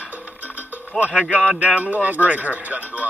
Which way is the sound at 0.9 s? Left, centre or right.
Centre.